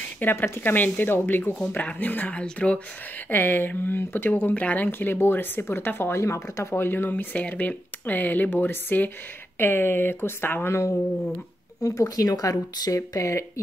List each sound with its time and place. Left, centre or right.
0.2 s speech: left